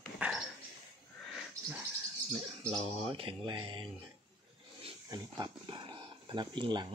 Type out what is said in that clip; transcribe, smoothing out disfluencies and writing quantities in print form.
ล้อแข็งแรง อันนี้ปรับ พนักพิงหลัง